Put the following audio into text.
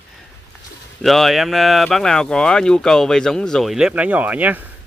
Rồi em bác nào có nhu cầu về giống dổi nếp lá nhỏ nhé.